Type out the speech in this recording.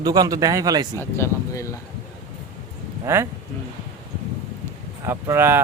দোকান তো দেখাই ফেলাইছি। আচ্ছা, আলহামদুলিল্লাহ। হ্যাঁ, আপনারা।